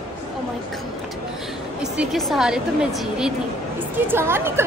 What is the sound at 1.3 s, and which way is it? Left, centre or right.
A woman's voice, centre.